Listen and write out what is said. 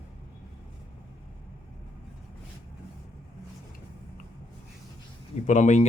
இப்போ நம்ம இங்கே.